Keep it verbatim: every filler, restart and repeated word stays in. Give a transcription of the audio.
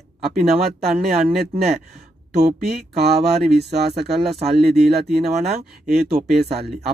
අපි නවත්තන්න යන්නෙත් නෑ. තොපි කාවාරි විශ්වාස කරලා සල්ලි දීලා තියෙනවා නම් ඒ තොපේ සල්ලි.